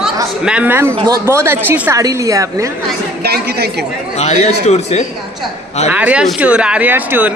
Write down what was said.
Ma'am, ma'am, बहुत अच्छी साड़ी ली है आपने। Thank you, thank you. Arya store से। Arya store, Arya store.